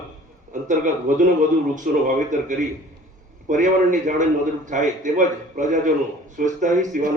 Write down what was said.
અંતર્ગત વધુને વધુ વૃક્ષોનું વાવેતર કરી પર્યાવરણની જાળવણી મદદરૂપ થાય તેમજ પ્રજાજનો સ્વચ્છતા હી સેવાનો.